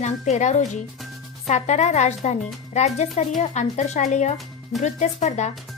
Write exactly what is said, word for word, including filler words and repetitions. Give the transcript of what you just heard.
दिनांक तेरा रोजी सातारा राजधानी राज्यस्तरीय आंतरशालेय नृत्य स्पर्धा.